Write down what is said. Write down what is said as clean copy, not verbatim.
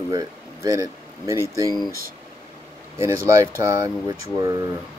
Who invented many things in his lifetime, which were